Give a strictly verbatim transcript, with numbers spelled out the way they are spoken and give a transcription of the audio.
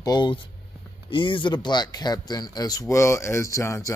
Both Ease of the Black Captain as well as John John.